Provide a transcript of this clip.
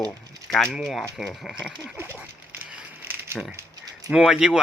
การมั่วโอ้โห มั่วยิ่งกว่า